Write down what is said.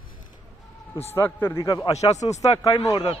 Islaktır dikkat. Aşağısı ıslak, kayma oradan.